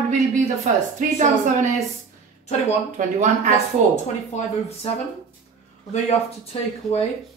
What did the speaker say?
Will be the first. 3 times 7 is 21. 21 add 4. 25 over 7. And then you have to take away.